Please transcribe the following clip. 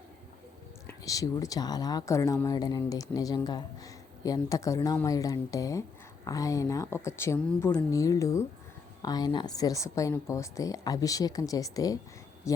శివుడు చాలా కరుణామయుడనండి. నిజంగా ఎంత కరుణామయుడు అంటే ఆయన ఒక చెంబుడు నీళ్లు ఆయన శిరస్సు పైన పోస్తే, అభిషేకం చేస్తే.